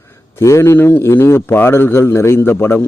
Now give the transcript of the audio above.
தேனினும் இனிய பாடல்கள் நிறைந்த படம்.